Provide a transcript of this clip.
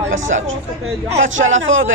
Passaggio. Faccia la foto.